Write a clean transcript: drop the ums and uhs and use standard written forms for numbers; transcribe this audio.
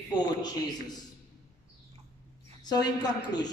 Before Jesus. So in conclusion,